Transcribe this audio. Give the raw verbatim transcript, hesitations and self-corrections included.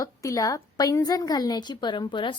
तिला पैंजण घालण्याची परंपरा.